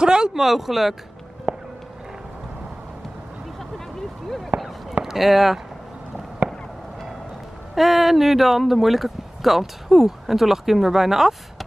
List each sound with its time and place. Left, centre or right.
0.0 s speech: centre
0.3 s speech: centre
1.5 s a sound: right
4.5 s fireworks: right
5.0 s speech: centre
7.7 s speech: centre